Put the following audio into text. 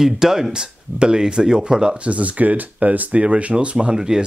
You don't believe that your product is as good as the originals from 100 years